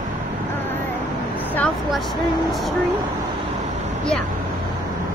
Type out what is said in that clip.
Southwestern Street. Yeah.